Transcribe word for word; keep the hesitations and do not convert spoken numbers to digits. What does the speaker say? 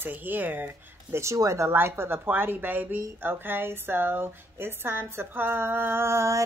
To hear that you are the life of the party, baby. Okay, so it's time to party.